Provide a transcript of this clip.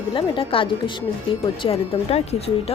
দিলাম। এটা কাজু কিশমিশ দিয়ে করছি আলুর দমটা, আর খিচুড়িটা।